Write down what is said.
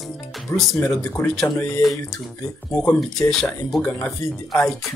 Bruce Melodie kuri channel ye ya YouTube, nk'uko mbikesha imbuga nka vidIQ.